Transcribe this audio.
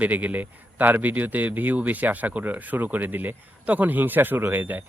বেড়ে গেলে, তার ভিডিওতে ভিউ বেশি আসা শুরু করে দিলে তখন হিংসা শুরু হয়ে যায়।